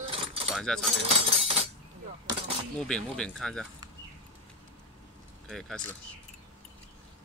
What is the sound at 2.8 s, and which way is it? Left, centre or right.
Speech, centre.